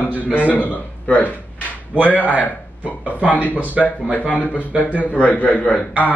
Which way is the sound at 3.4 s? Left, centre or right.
Left.